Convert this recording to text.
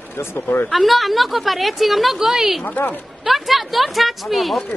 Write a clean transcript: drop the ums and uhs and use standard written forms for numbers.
Just cooperate. I'm not cooperating. I'm not going. Madam. Don't touch me. Okay.